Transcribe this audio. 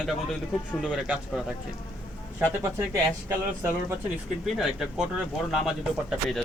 এটার মধ্যে কিন্তু খুব সুন্দর করে কাজ করা থাকছে। সাথে পাচ্ছেন একটা অ্যাশ কালার সালোয়ার পাচ্ছেন স্ক্রিন প্রিন্ট, আর একটা কটনের বড় নামাজি দোপাট্টা পেয়ে যাচ্ছেন।